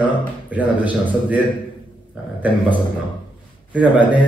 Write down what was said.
رجعنا بلشنا نصدر، تم انبسطنا. رجع بعدين.